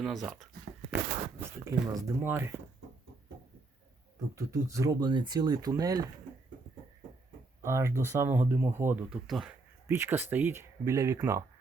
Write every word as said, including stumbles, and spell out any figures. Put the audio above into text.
Назад. Ось такий у нас димар. Тобто тут зроблений цілий тунель аж до самого димоходу. Тобто пічка стоїть біля вікна.